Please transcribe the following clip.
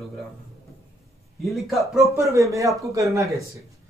ये लिखा proper way में आपको करना कैसे।